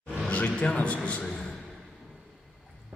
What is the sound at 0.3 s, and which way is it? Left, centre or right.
Speech, left.